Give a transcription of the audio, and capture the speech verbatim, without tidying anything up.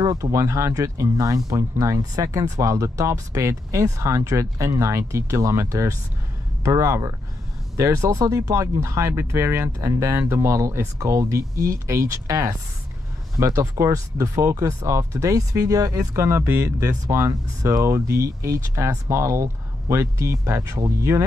To one hundred in nine point nine seconds, while the top speed is hundred ninety kilometers per hour. There's also the plug-in hybrid variant, and then the model is called the E H S. But of course the focus of today's video is gonna be this one, so the H S model with the petrol unit.